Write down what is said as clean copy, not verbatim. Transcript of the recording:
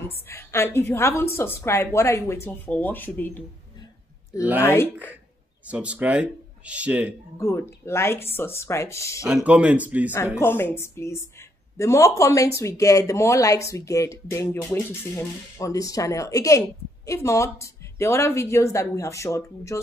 And if you haven't subscribed, what are you waiting for? What should they do? Like, subscribe, share. Good. Like, subscribe, share. And comments, please. And guys. Comments, please. The more comments we get, the more likes we get, then you're going to see him on this channel again. If not, the other videos that we have shot, we'll just